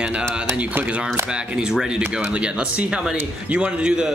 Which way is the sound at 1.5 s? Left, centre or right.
Centre.